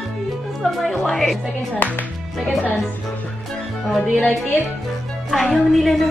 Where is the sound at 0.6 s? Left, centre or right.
Centre.